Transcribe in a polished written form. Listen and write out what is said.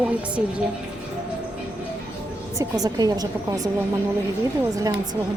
Іксів є. Ці козаки я вже показувала в минулих відео з глянцевого.